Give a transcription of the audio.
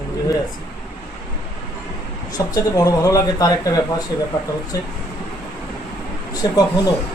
হয়ে আছি। সবচেয়ে বড় ভালো লাগে তার একটা ব্যাপার, সে ব্যাপারটা হচ্ছে সে কখনো